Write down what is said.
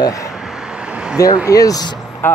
There is